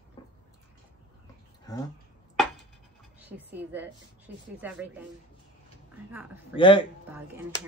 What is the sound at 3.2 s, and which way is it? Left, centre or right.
Speech, centre.